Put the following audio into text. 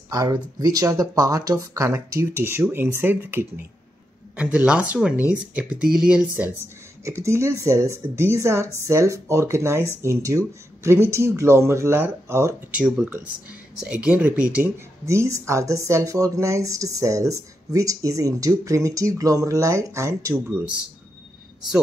Which are the part of connective tissue inside the kidney. And the last one is epithelial cells. Epithelial cells, these are self-organized into primitive glomerular or tubules. So again repeating, these are the self-organized cells which is into primitive glomeruli and tubules. So